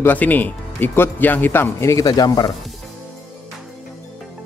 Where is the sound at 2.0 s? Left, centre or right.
Left.